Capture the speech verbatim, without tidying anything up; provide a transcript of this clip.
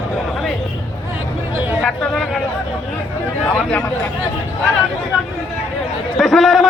বিসমিল্লাহির।